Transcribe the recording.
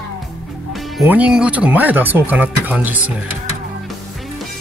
オーニングをちょっと前出そうかなって感じですね。